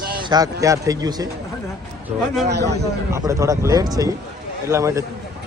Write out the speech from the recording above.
શાક તૈયાર થઈ ગયું છે. તો આપણે થોડાક લેટ છે એટલા માટે.